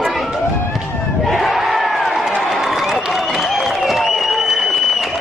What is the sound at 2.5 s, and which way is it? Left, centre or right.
Applause, centre.